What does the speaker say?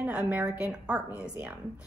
American Art Museum.